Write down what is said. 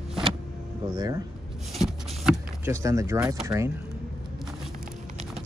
Go there. Just on the drivetrain.